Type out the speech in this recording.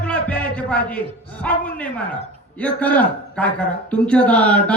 तुला प्यायचे पाहिजे, सांगून नाही मला. एक करा. काय करा? तुमच्या.